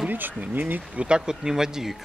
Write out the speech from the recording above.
Лично, вот так вот не води.